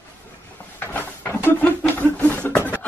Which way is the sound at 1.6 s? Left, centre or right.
Left.